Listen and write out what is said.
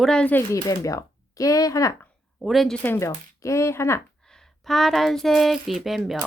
노란색 리본 몇 개 하나, 오렌지색 몇 개 하나, 파란색 리본 몇